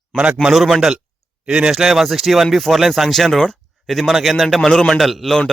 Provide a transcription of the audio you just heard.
మనకు మనూరు మండల్. ఇది national highway 161B 4 line sanction road. ఇది మనకి ఏంటంటే మనూరు మండల్లో ఉంటుంది.